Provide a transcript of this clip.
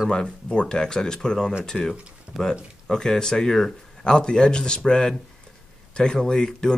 My Vortex, I just put it on there too. But okay, say you're out the edge of the spread, taking a leak, doing